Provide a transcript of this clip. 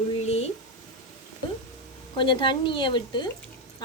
உள்ளி கொஞ்சம் தண்ணியை விட்டு.